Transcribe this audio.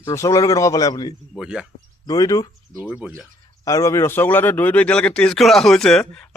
ৰসগোল্লাটো কেনেকুৱা পালে আপুনি? বঢ়িয়া। দৈটো? দৈ বঢ়িয়া। আৰু আমি ৰসগোল্লাটো, দৈটো এতিয়ালৈকে টেষ্ট কৰা হৈছে।